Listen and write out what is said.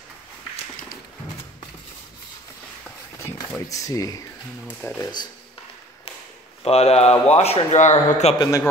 I can't quite see. I don't know what that is. But washer and dryer hook up in the